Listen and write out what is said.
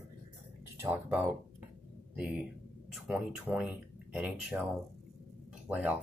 To talk about the 2020 NHL playoff.